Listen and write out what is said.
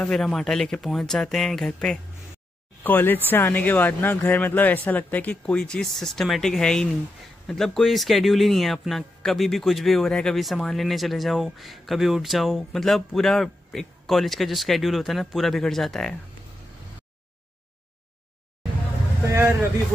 फिर हम आटा लेके पहुंच जाते हैं घर पे। कॉलेज से आने के बाद ना घर मतलब ऐसा लगता है कि कोई चीज़ सिस्टमेटिक है ही नहीं, मतलब कोई स्केड्यूल ही नहीं है अपना। कभी भी कुछ भी हो रहा है, कभी सामान लेने चले जाओ, कभी उठ जाओ, मतलब पूरा एक कॉलेज का जो स्केड्यूल होता है ना पूरा बिगड़ जाता है। तो यार अभी।